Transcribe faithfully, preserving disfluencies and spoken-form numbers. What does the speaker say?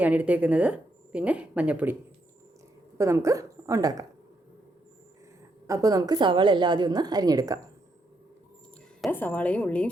എടുത്തേക്കുന്നത്, പിന്നെ മഞ്ഞൾപ്പൊടി. അപ്പോൾ നമുക്ക് ഉണ്ടാക്കാം. അപ്പോൾ നമുക്ക് സവാള എല്ലാം ആദ്യം ഒന്ന് അരിഞ്ഞെടുക്കാം. സവാളയും ഉള്ളിയും.